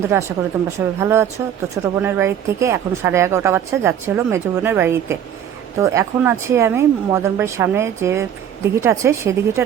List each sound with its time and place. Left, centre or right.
0.0 s speech: centre